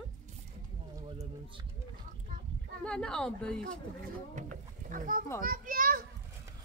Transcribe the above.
نه نه آن بریش.